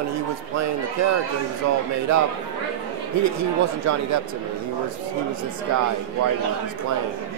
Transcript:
When he was playing the character, he was all made up. He wasn't Johnny Depp to me. He was this guy, Whitey, he's playing.